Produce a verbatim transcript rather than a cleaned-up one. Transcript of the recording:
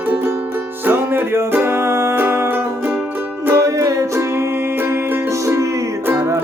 써내려가 너의 진실 알아.